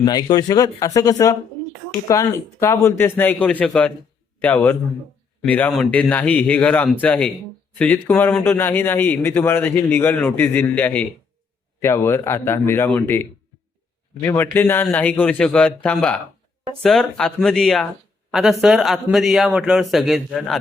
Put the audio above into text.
नाही करू शकत? असं कसं? तू का का बोलतेस नाही करू शकत? त्यावर मीरा म्हणते, नाही, हे घर आमचं आहे. सुजित कुमार म्हणतो, नाही नाही, मी तुम्हाला तशी लिगल नोटीस दिलेली आहे. त्यावर आता मीरा म्हणते, मी म्हटले ना नाही करू शकत, थांबा सर, आतमध्ये या. आता सर आतमध्ये या म्हटल्यावर सगळेजण.